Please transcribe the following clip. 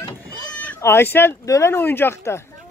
Aysel dönen oyuncakta.